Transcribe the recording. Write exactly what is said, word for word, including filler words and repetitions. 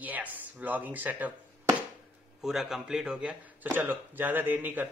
Yes, vlogging setup पूरा complete हो गया। तो चलो ज़्यादा देर नहीं करते।